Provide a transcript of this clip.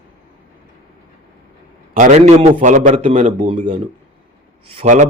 అరణ్యము ఫలభరితమైన భూమిగాను.